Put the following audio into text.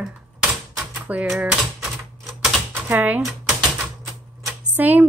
Clear. Okay. Same